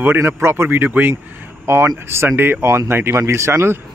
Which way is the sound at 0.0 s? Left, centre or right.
Right.